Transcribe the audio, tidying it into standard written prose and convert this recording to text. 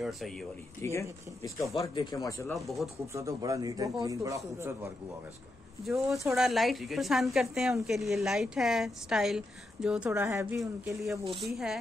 Shirts है ये वाली, ठीक है। इसका वर्क देखिए माशाल्लाह बहुत खूबसूरत है, बड़ा neat and clean, बड़ा खूबसूरत वर्क हुआ है इसका। जो थोड़ा लाइट पसंद करते हैं उनके लिए लाइट है स्टाइल, जो थोड़ा हैवी उनके लिए वो भी है।